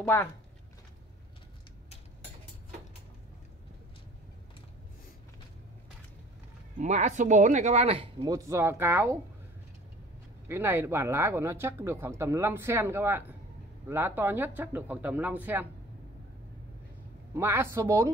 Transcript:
3. Mã số 4 này các bác này, một giò cáo. Cái này bản lá của nó chắc được khoảng tầm 5 cm các bạn. Lá to nhất chắc được khoảng tầm 5 cm. Mã số 4.